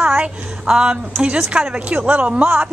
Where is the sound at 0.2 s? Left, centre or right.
Centre.